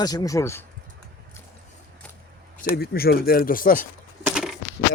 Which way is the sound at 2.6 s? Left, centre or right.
Left.